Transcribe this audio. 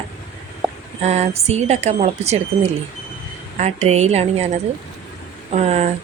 സീഡൊക്കെ മുളപ്പിച്ചെടുക്കുന്നില്ലേ, ആ ട്രേയിലാണ് ഞാനത്.